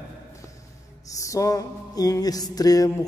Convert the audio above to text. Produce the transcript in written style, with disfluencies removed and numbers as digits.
Só em extremo